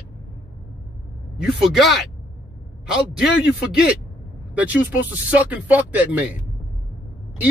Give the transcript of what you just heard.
You forgot. How dare you forget that you were supposed to suck and fuck that man?